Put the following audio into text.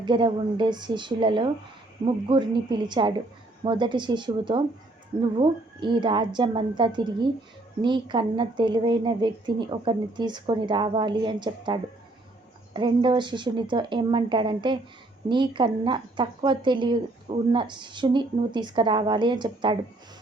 దగ్గర ఉండే శిష్యులలో ముగ్గురిని పిలిచాడు. మొదటి శిశువుతో, నువ్వు ఈ రాజ్యమంతా తిరిగి నీ కన్నా తెలివైన వ్యక్తిని ఒకరిని తీసుకొని రావాలి అని చెప్తాడు. రెండవ శిష్యునితో ఏమంటాడంటే, నీకన్నా తక్కువ తెలివి ఉన్న శిష్యుని నువ్వు తీసుకురావాలి అని చెప్తాడు.